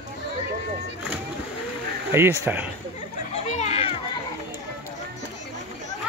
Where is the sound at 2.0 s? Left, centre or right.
Centre.